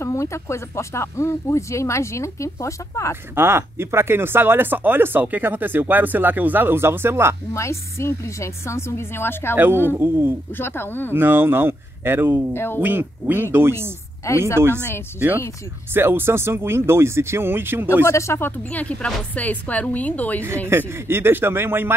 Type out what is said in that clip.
Muita coisa postar um por dia, imagina quem posta quatro. Ah, e pra quem não sabe, olha só, o que que aconteceu. Qual era o celular que eu usava? Eu usava o celular. O mais simples, gente, Samsungzinho, eu acho que é o J1. Não, não. Era o Win 2. É, Win 2. Exatamente, gente. O Samsung Win 2, e tinha um 1 e tinha um 2. Eu vou deixar a foto bem aqui pra vocês, qual era o Win 2, gente. E deixa também uma imagem.